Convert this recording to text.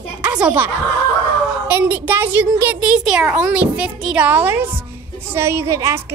Ozobot. And guys, you can get these. They are only $50. So you could ask